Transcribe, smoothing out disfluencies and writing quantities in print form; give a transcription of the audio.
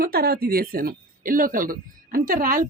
తర్వాత ఇది వేసాను ఎల్లో కలర్. అంత రాలి.